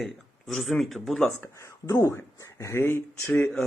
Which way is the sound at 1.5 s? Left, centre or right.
Left.